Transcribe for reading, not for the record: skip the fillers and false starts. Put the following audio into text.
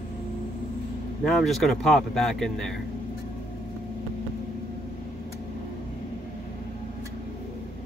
Now I'm just going to pop it back in there.